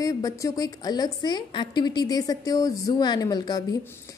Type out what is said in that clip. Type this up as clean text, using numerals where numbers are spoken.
बच्चों को एक अलग से एक्टिविटी दे सकते हो ज़ू एनिमल का भी।